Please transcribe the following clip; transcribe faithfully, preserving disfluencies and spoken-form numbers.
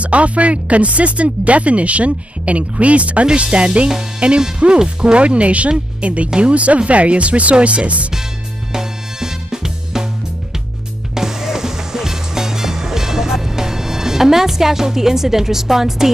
Offer consistent definition and increased understanding and improve coordination in the use of various resources. A mass casualty incident response team.